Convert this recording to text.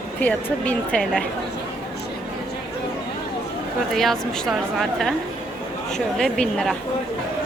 Fiyatı 1000 TL. Burada yazmışlar zaten. Şöyle 1000 lira.